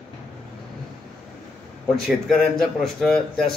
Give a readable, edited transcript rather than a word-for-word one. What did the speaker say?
पण शेतकऱ्यांचा प्रश्न त्या.